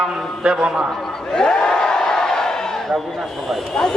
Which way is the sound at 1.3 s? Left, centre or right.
Centre.